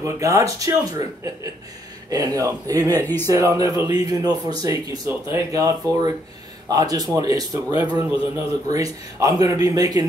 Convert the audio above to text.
We're God's children. And amen. He said, I'll never leave you nor forsake you. So thank God for it. I just want, it's the Reverend with another grace. I'm going to be making